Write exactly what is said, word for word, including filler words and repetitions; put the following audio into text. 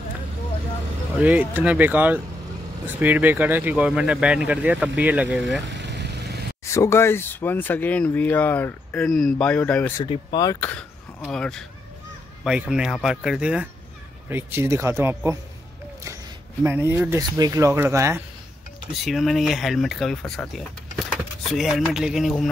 और ये इतने बेकार स्पीड ब्रेकर है कि गवर्नमेंट ने बैन कर दिया, तब भी ये लगे हुए हैं। So guys, once again we are in biodiversity park और बाइक हमने यहाँ पार्क कर दिया है। और एक चीज़ दिखाता हूँ आपको, मैंने ये disc brake lock लगाया है, इसी में मैंने ये हेलमेट का भी फंसा दिया है। सो ये हेलमेट लेके नहीं घूमना।